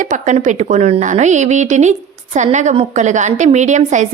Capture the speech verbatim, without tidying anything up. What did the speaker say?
పక్కన పెట్టుకొని ఉన్నాను. వీటిని సన్నగా ముక్కలుగా, అంటే మీడియం సైజు.